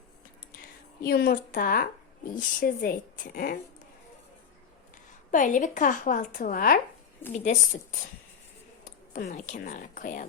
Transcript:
Yumurta, yeşil zeytin. Böyle bir kahvaltı var. Bir de süt. Bunları kenara koyalım.